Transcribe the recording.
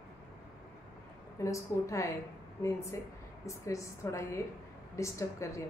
मैंने उसको उठाया नींद से, इसकी वजह से थोड़ा ये डिस्टर्ब कर रही है।